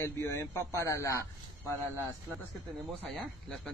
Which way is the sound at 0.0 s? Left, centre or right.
Left.